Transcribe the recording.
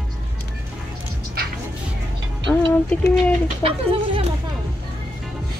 I don't think you're ready for this. I have my phone.